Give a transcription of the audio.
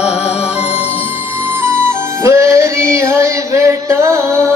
फेरि है भेट।